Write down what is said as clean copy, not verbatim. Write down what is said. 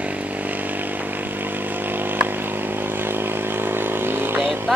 Deta.